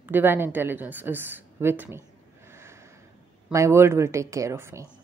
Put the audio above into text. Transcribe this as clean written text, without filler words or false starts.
Divine intelligence is with me. My world will take care of me.